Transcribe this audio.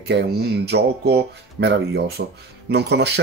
Che è un gioco meraviglioso. Non conoscendo